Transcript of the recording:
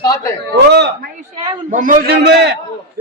ओ, मम्मौसिन बाई।